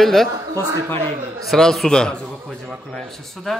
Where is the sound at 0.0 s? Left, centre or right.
Centre.